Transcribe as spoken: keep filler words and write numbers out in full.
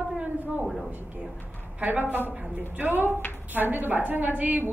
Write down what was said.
뻗으면서 올라오실게요. 발 바꿔서 반대쪽, 반대도 마찬가지.